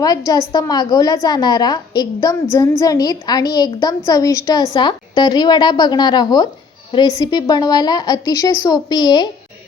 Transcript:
सर्वात जास्त मागवला जाणारा एकदम झणझणीत आणि एकदम चविष्ट असा तर्रीवडा बघणार आहोत. रेसिपी बनवायला अतिशय सोपी आहे.